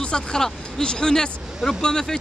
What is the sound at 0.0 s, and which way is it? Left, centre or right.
Speech, centre.